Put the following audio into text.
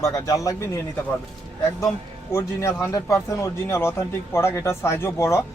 টাকা, যার লাগবে নিয়ে নিতে পারবে। একদম original, 100% original authentic product. এটা সাইজও বড়।